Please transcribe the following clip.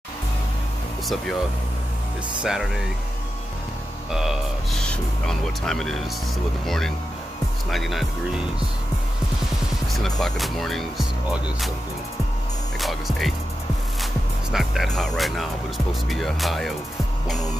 What's up, y'all? It's Saturday. Shoot, I don't know what time it is. It's still in the morning. It's 99 degrees. It's 10 o'clock in the morning. It's August something, like August 8th. It's not that hot right now, but it's supposed to be a high of 109.